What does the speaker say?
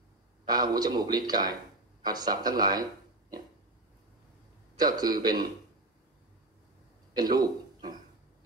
ตาหูจมูกลิ้นกายผัสสะทั้งหลายเนี่ย ก็คือเป็นรูป